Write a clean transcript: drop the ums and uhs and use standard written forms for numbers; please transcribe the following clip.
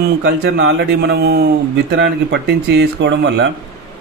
కల్చర్ని ఆల్రెడీ మనము విత్తనానికి పట్టించి వేసుకోవడం వల్ల.